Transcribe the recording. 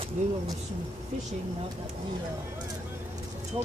We will resume fishing now that the